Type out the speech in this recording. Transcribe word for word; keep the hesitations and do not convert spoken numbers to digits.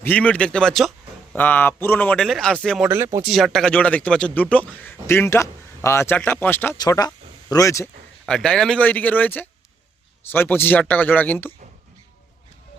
V meet দেখতে পাচ্ছ, আহ, পুরোনো মডেলের, আর সি মডেলের, পঁচিশ হাজার টাকা জোড়া দেখতে পাচ্ছ। দুটো, তিনটা, আহ, চারটা, পাঁচটা, ছটা রয়েছে। আর ডাইনামিকও এইদিকে রয়েছে, ছয় পঁচিশ হাজার টাকা জোড়া কিন্তু।